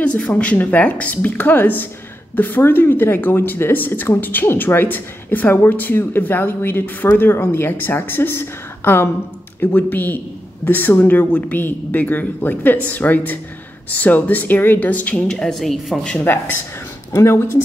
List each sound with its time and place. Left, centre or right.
0.0 s speech: left
15.2 s speech: centre
16.3 s speech: left
17.1 s speech: left